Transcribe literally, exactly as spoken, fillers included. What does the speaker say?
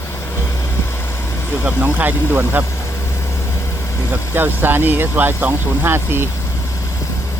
อยู่กับหนองคายดินด่วนครับ อยู่กับเจ้าซานี่ เอส วาย สองศูนย์ห้า ซี.